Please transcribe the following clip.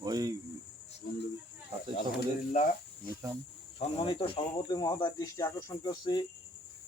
ওই সাথে সকলের আলহামদুলিল্লাহ। মিশন। সম্মানিত সভাপতি মহোদয় দৃষ্টি আকর্ষণ করছি।